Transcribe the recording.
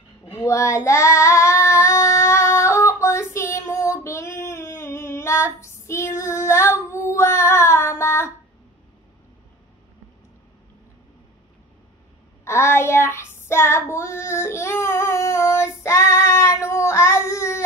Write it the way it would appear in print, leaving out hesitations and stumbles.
ولا أقسم بالنفس اللوامة. أيحسب الإنسان أن.